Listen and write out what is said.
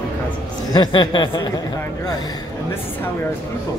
Because I see you behind your eyes. And this is how we are as people.